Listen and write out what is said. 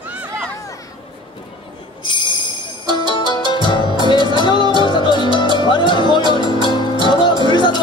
先ほど申した通り、我々法要連、このふるさと。